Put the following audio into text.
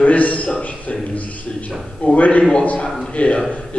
There is such a thing as a CTAP. Already what's happened here